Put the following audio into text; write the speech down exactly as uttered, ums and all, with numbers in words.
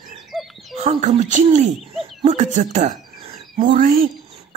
Hang kamachin li makazata more.